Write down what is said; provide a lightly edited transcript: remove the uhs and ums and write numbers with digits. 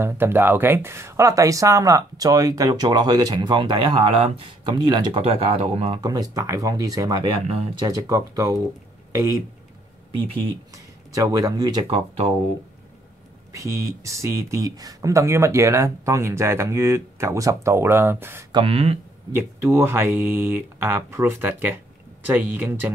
得唔得？OK，好啦，第三啦，再繼續做落去嘅情況底下啦，咁呢兩隻角都係90度啊嘛，咁你大方啲寫埋俾人啦，就係隻角度 ABP 就會等於隻角度 PCD，咁等於乜嘢咧？當然就係等於90度啦。咁亦都係啊 prove that 嘅，即係已經證。